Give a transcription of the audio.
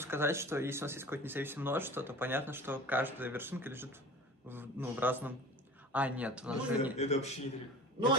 Сказать, что если у нас есть какое-то независимое множество, то понятно, что каждая вершинка лежит в разном... А, нет, у нас же не... Это вообще не Ну,